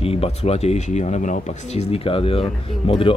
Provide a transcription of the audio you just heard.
baculatější, anebo naopak střízlíka, jo, modro.